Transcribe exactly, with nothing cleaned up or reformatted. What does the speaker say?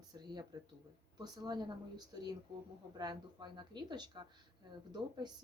Сергія Притули. Посилання на мою сторінку мого бренду "Файна квіточка" в дописі.